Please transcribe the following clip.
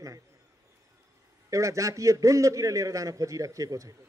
एउटा जातीय द्वन्द्वतिर लिएर जान खोजिराखिएको छ।